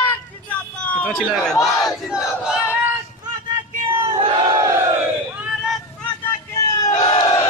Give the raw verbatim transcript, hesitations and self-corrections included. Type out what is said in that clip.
कितना चिल्लाएगा? भारत माता की, भारत माता की।